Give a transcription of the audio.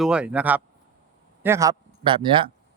ด้วยนะครับ เนี่ยครับแบบเนี้ย